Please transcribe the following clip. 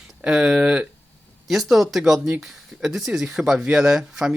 Jest to tygodnik, edycji jest ich chyba wiele.